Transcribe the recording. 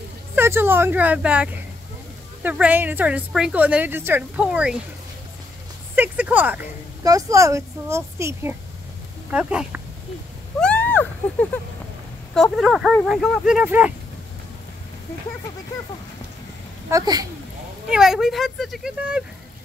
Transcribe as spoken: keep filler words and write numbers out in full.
Such a long drive back. The rain, it started to sprinkle and then it just started pouring. Six o'clock. Go slow. It's a little steep here. Okay. Woo! Go open the door. Hurry, run. Go open the door for that. Be careful, be careful. Okay. Anyway, we've had such a good time.